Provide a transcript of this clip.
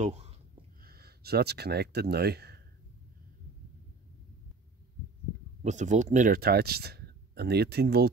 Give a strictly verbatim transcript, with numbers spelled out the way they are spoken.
So, so that's connected now with the voltmeter attached and the eighteen volt.